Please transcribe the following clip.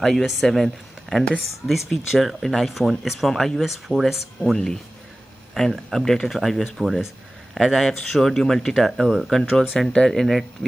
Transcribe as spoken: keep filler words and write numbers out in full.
i O S seven, and this, this feature in iPhone is from i O S four S only and updated to i O S four S. As I have showed you multi uh, control center in it.